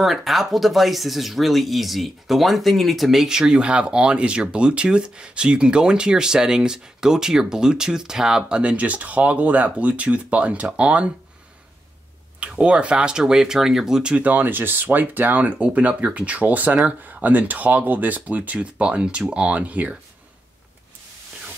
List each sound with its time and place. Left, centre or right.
0.0 s speech: centre
12.4 s speech: centre